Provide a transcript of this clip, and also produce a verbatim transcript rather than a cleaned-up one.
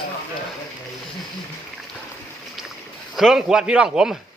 เครื่องขวดพี่น้องผม